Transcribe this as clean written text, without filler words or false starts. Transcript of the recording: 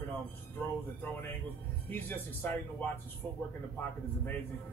Throws and throwing angles. He's just exciting to watch. His footwork in the pocket is amazing.